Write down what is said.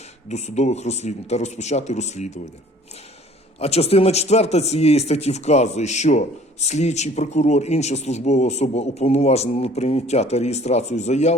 Досудових розслідувань та розпочати розслідування. А частина 4 цієї статті вказує, що слідчий, прокурор, інша службова особа, уповноважена на прийняття та реєстрацію заяв.